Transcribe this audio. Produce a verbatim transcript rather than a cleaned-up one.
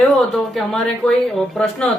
એવો હતો કે અમારે કોઈ પ્રશ્ન.